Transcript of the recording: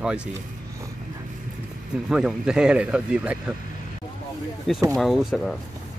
開始，咁啊用遮嚟到接力。啲粟米好好食啊！